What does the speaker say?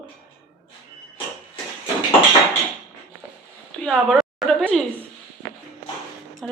তুই আবার ওটা পেয়েছিস?